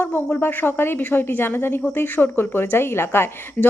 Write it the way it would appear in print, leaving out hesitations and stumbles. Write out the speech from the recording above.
মঙ্গলবার সকালে বিষয়টি জানাজানি হতেই শোরগোল পড়ে যায় এলাকায়।